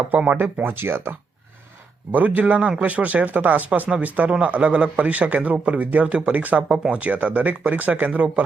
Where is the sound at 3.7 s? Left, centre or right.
Centre.